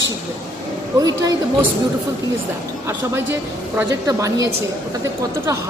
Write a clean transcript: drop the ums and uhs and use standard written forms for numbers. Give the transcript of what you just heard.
শিখবে। ওইটাই the most beautiful thing is that. আর সবাই যে প্রজেক্টটা বানিয়েছে, ওটাতে কতটা।